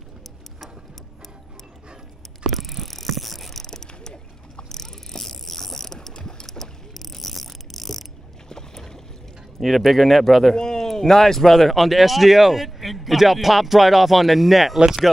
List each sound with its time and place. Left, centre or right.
2.4 s mechanisms: centre; by 4.6 s left
4.6 s vehicle: centre
6.1 s a sound: left
6.4 s ratchet: centre
8.5 s boat: centre
9.6 s speech: centre
10.5 s a sound: left
10.9 s speech: centre